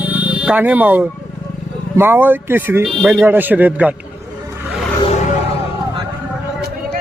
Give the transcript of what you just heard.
कान्हे मावळ, मावळ केसरी बैलगाडा शर्यत घाट.